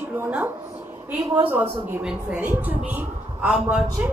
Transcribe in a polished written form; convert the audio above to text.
Grown up, he was also given training to be a merchant.